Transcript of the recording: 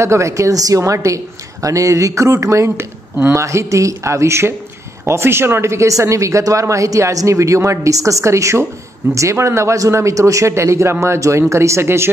વેકેન્સીઓ માટે અને રિક્રુટમેન્ટ માહિતી આવી છે. ઓફિશિયલ નોટિફિકેશનની વિગતવાર માહિતી આજની વિડીયોમાં ડિસ્કસ કરીશું. જે પણ નવા જૂના મિત્રો છે, ટેલિગ્રામમાં જોઈન કરી શકે છે.